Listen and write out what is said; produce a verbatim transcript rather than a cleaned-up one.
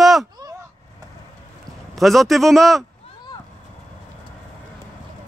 Présentez vos mains.